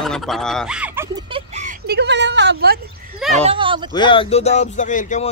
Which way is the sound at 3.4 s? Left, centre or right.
Right.